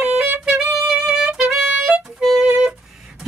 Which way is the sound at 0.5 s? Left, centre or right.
Centre.